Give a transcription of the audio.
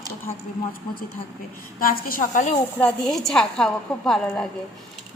থাকবে, মচমচে থাকবে। তো আজকে সকালে উখড়া দিয়ে চা খাবো, খুব ভালো লাগে।